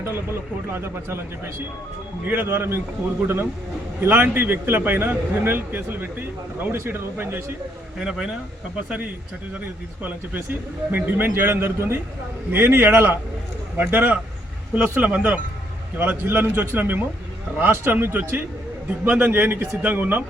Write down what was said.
గంటల లోపల కోర్టులో హాజరుపరచాలని చెప్పేసి మీడియా ద్వారా మేము కోరుకుంటున్నాం. ఇలాంటి వ్యక్తులపైన క్రిమినల్ కేసులు పెట్టి rowdy sheeter open చేసి ఆయన పైన కంపల్సరీ చట్ట చర్య తీసుకోవాలని చెప్పేసి మేము డిమాండ్ చేయడం జరుగుతుంది. లేని ఎడల వడ్డెర కులస్తులమందరం ఇవాళ జిల్లా నుంచి వచ్చిన మేము రాష్ట్రం నుంచి వచ్చి దిగ్బంధం చేయడానికి సిద్ధంగా ఉన్నాం.